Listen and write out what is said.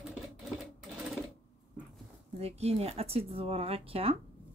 Dagini ad tt-id-ḍewreɣ akka.